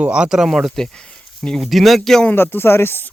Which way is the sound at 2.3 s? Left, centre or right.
Left.